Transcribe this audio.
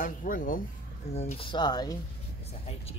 And ring them and then say It's a H.